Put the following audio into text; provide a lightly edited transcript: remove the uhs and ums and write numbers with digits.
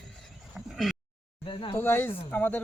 তো গাইজ, আমাদের।